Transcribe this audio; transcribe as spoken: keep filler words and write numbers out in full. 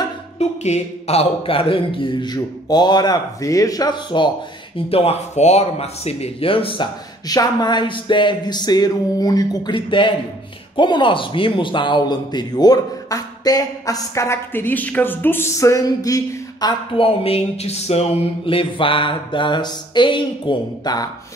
Do que ao caranguejo. Ora, veja só. Então, a forma, a semelhança, jamais deve ser o único critério. Como nós vimos na aula anterior, até as características do sangue atualmente são levadas em conta.